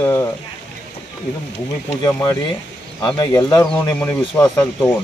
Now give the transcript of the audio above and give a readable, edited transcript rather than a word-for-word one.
ಇದು ಭೂಮಿ ಪೂಜೆ ಮಾಡಿ ಆಮ್ಯಾಗ ಎಲ್ಲರೂ ನಿಮ್ಮನ್ನು ವಿಶ್ವಾಸ ತಗೊಂಡು.